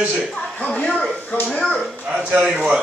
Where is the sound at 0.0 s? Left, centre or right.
Centre.